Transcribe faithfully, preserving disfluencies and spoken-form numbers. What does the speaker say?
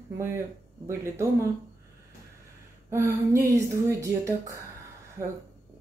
Мы были дома. У меня есть двое деток.